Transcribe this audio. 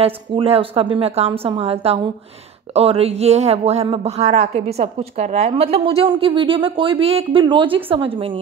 School है उसका भी मैं काम संभालता हूँ और ये है वो है, मैं बाहर आके भी सब कुछ कर रहा है। मतलब मुझे उनकी वीडियो में कोई भी एक भी लॉजिक समझ में नहीं।